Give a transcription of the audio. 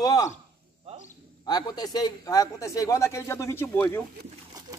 Ó, vai acontecer igual naquele dia do 20 boi, viu?